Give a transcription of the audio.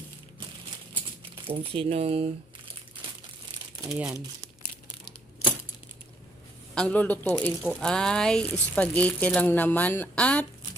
Kung sinong, ayan. Ang lulutuin ko ay spaghetti lang naman at